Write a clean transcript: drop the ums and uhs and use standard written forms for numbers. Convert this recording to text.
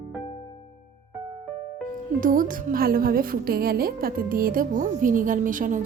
দুধ ভালোভাবে ফুটে গেলে তাতে দিয়ে দেবো ভিনিগার মেশানো।